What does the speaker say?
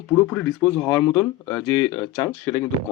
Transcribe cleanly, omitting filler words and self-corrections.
পুরোপুরি ডিসপোজ হওয়ার মতন যে চান্স সেটা কিন্তু কম।